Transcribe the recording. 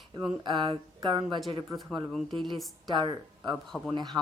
এবং কারণ বাজারে প্রথম আলো এবং ডেইলি স্টার ভবনে।